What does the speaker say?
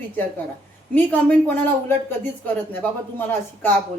विचार करा. मी कमेंट कोणाला उलट कधीच करत नाही, बाबा तुम्हाला अशी का बोल.